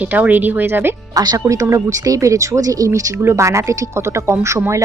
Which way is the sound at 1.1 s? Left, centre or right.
Right.